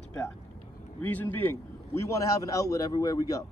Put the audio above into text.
Back. Reason being, we want to have an outlet everywhere we go.